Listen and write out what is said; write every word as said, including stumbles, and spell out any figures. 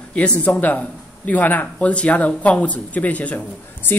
岩石中的氯化钠或者其他的矿物质就变咸水湖。C。